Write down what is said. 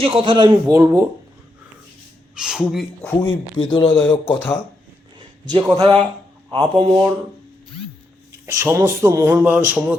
যে কথাটা আমি বলবো খুবই বেদনাদায়ক কথা, যে কথাটা আপামর সমস্ত মোহনবাগান।